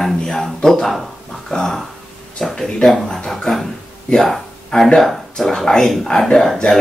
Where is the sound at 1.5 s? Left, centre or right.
Left.